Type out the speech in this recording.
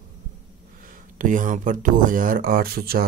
तो यहाँ पर 2804।